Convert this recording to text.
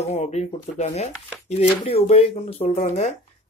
அப்படின்னு கொடுத்துருக்காங்க. இதை எப்படி உபயோகிக்கணும்னு சொல்கிறாங்க.